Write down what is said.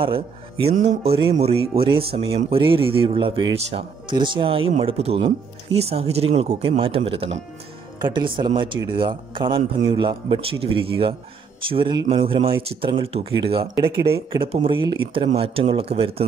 6. എന്നും ഒരേ മുറി, ഒരേ സമയം, ഒരേ രീതിയിലുള്ള വീഴ്ച തീർച്ചയായും മടുപ്പ് തോന്നും. ഈ സാഹചര്യങ്ങൾക്കൊക്കെ മാറ്റം വരുത്തണം. കട്ടിൽ സ്ഥലം മാറ്റിയിടുക, കാണാൻ ഭംഗിയുള്ള ബെഡ്ഷീറ്റ് വിരിക്കുക, ചുവരിൽ മനോഹരമായ ചിത്രങ്ങൾ തൂക്കിയിടുക. ഇടയ്ക്കിടെ കിടപ്പുമുറിയിൽ ഇത്തരം മാറ്റങ്ങളൊക്കെ വരുത്തുന്നത്.